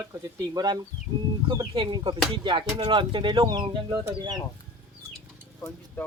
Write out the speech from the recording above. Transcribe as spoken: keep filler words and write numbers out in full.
ก็จะติงบ่ได้มันคือมันเค็มนี่ก็ไปฉีดยาเข้มร้อยๆมันจึงได้ลงยังเลอะตอนนี้นั่น ฝนสิตก.